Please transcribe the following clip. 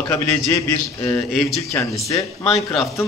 Bakabileceği bir evcil kendisi. Minecraft'ın.